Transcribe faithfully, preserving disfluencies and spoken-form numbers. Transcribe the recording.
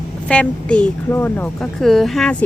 Femti kronor ก็คือ